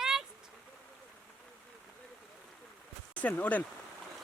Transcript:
ওঠেন।